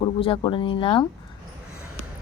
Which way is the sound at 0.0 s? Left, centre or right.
Left.